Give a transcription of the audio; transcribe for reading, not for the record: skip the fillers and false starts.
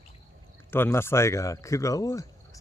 ตอนมาใส่ก็คิดว่าโอ้ย